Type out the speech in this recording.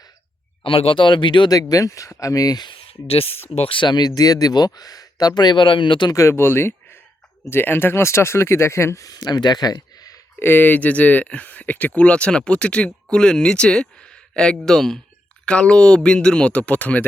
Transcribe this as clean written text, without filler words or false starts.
আমার গতবার ভিডিও দেখবেন, আমি ড্রেস বক্সে আমি দিয়ে দিব। তারপরে এবার আমি নতুন করে বলি যে অ্যানথ্রাকনোসটা আসলে কি দেখেন, আমি দেখাই। এই যে যে একটি কুল আছে না, প্রতিটি কুলের নিচে একদম কালো বিন্দুর মতো প্রথমে।